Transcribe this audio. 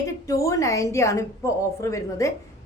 290 ആണ് ഇപ്പോൾ ഓഫർ വരുന്നത്.